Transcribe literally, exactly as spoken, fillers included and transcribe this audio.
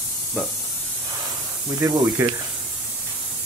But we did what we could.